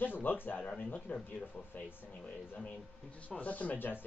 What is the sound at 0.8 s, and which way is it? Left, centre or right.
Speech, left.